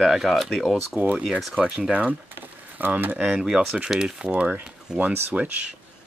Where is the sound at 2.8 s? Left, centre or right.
Right.